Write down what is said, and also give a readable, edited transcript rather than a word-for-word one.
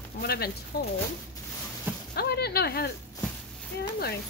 From what I've been told. Oh, I didn't know I had it. Yeah, I'm learning.